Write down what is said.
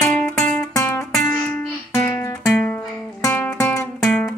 (no speech)